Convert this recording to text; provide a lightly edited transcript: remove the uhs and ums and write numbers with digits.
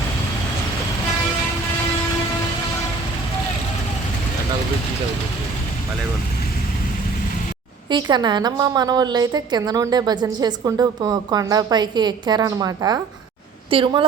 అటు ఒక బ్రిడ్జ్, ఇటు ఒక బ్రిడ్జ్, భలే ఉంది. ఇక నానమ్మ మనవాళ్ళు అయితే కింద నుండే భజన చేసుకుంటూ కొండ పైకి ఎక్కారనమాట. తిరుమల.